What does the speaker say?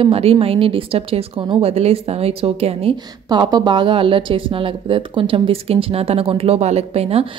మరీ మైండ్ని డిస్టర్బ్ చేసుకోను, వదిలేస్తాను, it's okay అని. పాప బాగా అల్లరి చేసినా లేకపోతే కొంచెం విసిగించినా తన ఒంట్లో బాగాలేకపోయినా.